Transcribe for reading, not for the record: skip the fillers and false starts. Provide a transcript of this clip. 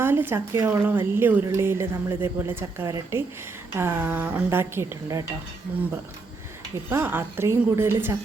4 ചക്കയോളം വലിയ ഉരുളിയിൽ നമ്മളിതേപോലെ ചക്ക വരട്ടി ഉണ്ടാക്കിയിട്ടുണ്ട് കേട്ടോ മുമ്പ്. ഇപ്പം അത്രയും കൂടുതൽ ചക്ക.